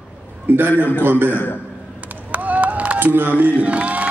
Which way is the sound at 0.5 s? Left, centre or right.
Right.